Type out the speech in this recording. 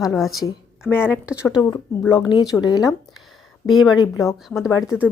ভালো আছি। আমি আর একটা ছোটো ব্লগ নিয়ে চলে এলাম, বিয়েবাড়ির ব্লগ। আমাদের বাড়িতে তো।